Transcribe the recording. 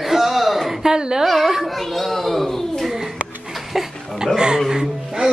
Hello. Hello. Hello.